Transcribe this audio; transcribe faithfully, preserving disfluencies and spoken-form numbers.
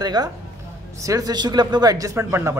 रहेगा। Sales ratio के लिए अपने को एडजस्टमेंट पढ़ना।